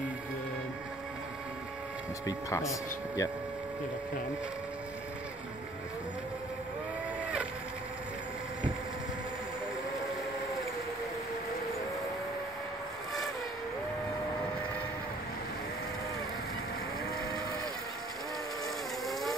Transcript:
Must be pass. Yep. If I can.